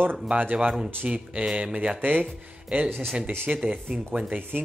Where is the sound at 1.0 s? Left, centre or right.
Right.